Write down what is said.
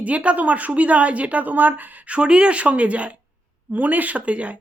যেটা তোমার সুবিধা হয়, যেটা তোমার শরীরের সঙ্গে যায়, মনের সাথে যায়।